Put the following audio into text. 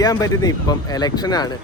ചെയ്യാൻ പറ്റുന്ന ഇപ്പം എലക്ഷനാണ്.